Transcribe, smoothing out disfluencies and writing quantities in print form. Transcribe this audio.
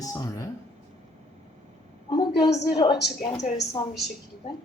Sonra? Ama gözleri açık enteresan bir şekilde.